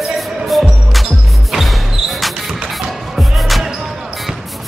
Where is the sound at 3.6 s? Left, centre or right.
Centre.